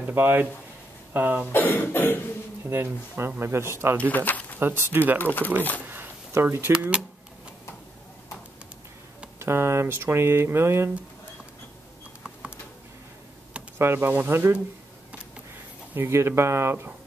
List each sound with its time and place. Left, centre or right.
0.0 s speech: right
1.5 s cough: left
2.6 s speech: right
4.1 s speech: left
4.6 s speech: right
5.2 s cough: left
6.4 s speech: right
9.4 s speech: right
12.2 s typing: centre
13.7 s speech: right
15.9 s speech: right